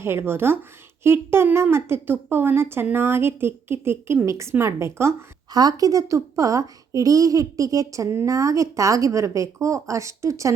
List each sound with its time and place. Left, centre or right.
0.0 s a woman's voice: right
5.5 s speech: right